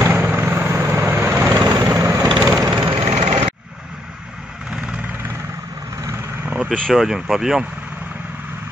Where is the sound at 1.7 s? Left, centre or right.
Right.